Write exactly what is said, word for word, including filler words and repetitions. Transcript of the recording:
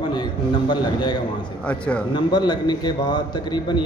Number लग जाएगा वहाँ से। अच्छा। नंबर लगने के बाद तकरीबन।